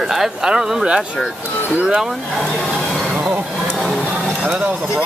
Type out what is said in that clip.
I don't remember that shirt. You remember that one? No. I thought that was a bra.